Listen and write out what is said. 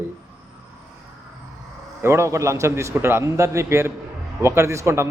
ఎవడో ఒకటి లంచం తీసుకుంటాడు. అందరినీ పేరు ఒకరు తీసుకుంటే.